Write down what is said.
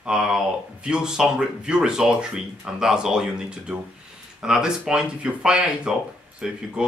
View summary, view result tree, and that's all you need to do. And at this point, if you fire it up, so if you go